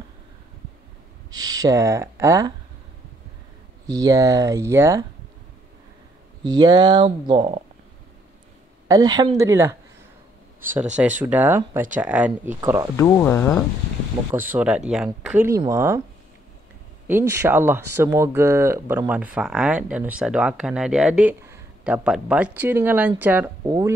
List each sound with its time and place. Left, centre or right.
1.3 s speech: centre
3.8 s speech: centre
6.4 s speech: centre
8.8 s speech: centre
11.2 s speech: centre
12.9 s speech: centre
14.3 s speech: centre
17.1 s speech: centre